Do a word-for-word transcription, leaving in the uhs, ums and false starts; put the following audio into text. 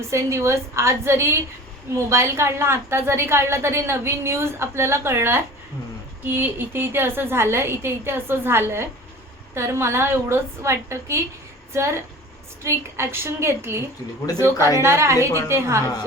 दिवसेंदिवस आज जरी मोबाईल काढला, आत्ता जरी काढला तरी नवीन न्यूज आपल्याला कळणार हम्म. की इथे इथे असं झालंय, इथे इथे असं झालंय. तर मला एवढंच वाटतं की जर स्ट्रिक्ट ॲक्शन घेतली, Actually, कुठेतरी कायदे जो करणार आहे आपले पण- तिथे, हा. हा.